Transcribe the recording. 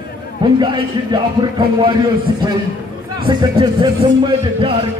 Kun ga aikin da African Warriors suke yi, suka ce sai sun mai da jihar.